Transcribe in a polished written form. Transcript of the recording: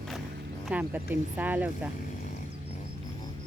น้ำก็เต็มซ่าแล้วจ้ะ